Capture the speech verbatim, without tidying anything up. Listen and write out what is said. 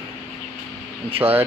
And try it.